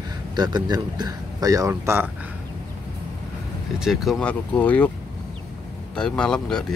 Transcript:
Udah kenyang, udah kayak onta. Si Jeko mah aku kuyuk, tapi malam nggak dia.